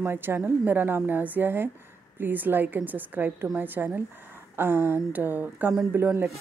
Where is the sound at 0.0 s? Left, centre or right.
Right.